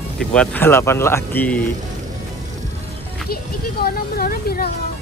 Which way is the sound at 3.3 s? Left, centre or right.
Left.